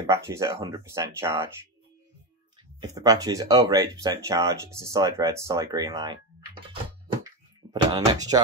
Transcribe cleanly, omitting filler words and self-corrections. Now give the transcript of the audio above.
The battery's at 100% charge. If the battery is over 80% charge, it's a solid red, solid green light. Put it on the next charge.